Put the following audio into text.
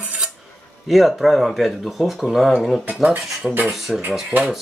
И отправим опять в духовку на минут 15, чтобы сыр расплавился.